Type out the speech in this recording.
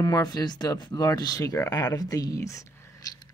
Morph is the largest figure out of these.